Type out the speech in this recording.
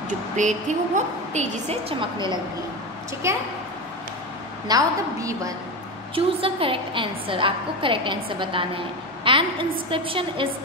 जो प्लेट थी वो बहुत तेजी से चमकने लगी, ठीक है। Now the B1, choose the correct answer. आपको करेक्ट आंसर बताना है। An inscription is